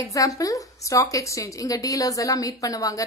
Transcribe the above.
Example stock exchange. இங்க dealers எல்லாம் meet பண்ணுவாங்க.